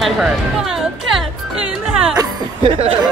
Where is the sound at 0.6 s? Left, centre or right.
Centre.